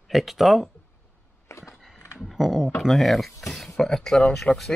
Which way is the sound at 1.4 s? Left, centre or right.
Left.